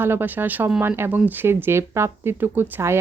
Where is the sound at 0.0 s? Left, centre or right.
Right.